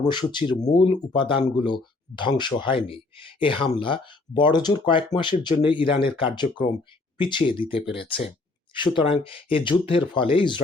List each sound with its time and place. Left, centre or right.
0.0 s speech: centre